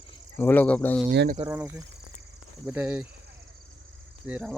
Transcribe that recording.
Vlog આપણે અહીંયા and કરવાનો છે. બધાએ જય રામ.